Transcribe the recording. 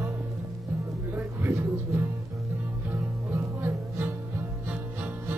It'll be very quick this week.